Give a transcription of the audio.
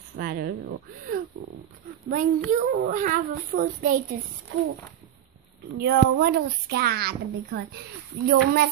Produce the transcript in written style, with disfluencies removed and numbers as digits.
When you have a first day to school, you're a little scared because you'll mess.